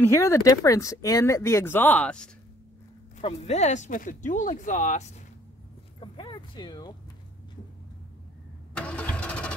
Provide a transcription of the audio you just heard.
You can hear the difference in the exhaust from this with the dual exhaust compared to.